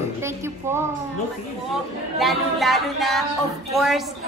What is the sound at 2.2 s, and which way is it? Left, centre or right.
A woman's voice, centre.